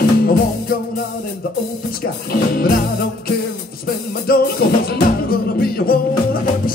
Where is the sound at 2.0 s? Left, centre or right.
Left.